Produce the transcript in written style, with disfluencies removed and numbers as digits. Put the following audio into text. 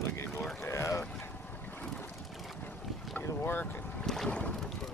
Look at him work out. He's working.